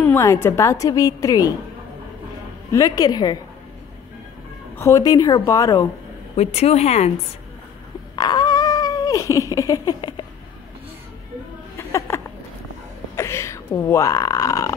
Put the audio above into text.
Months, about to be 3. Look at her. Holding her bottle with 2 hands. Wow.